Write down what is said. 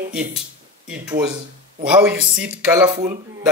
It was how you see it colorful.